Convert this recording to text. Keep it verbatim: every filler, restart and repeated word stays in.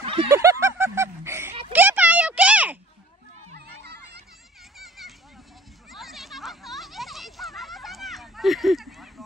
के पायो के?